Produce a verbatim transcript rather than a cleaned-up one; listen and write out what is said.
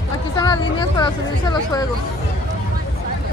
Aquí están las líneas para subirse a los juegos.